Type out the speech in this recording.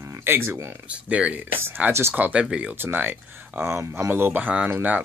Exit Wounds. There it is. I just caught that video tonight. I'm a little behind on that.